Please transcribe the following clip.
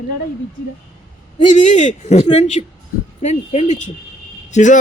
ఇది friendship, friend ఇచ్చింది. చూసా.